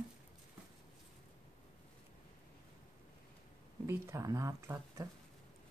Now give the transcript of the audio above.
Bir tane atlattım.